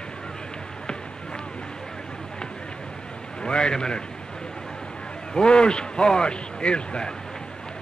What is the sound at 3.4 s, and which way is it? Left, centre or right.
Speech, left.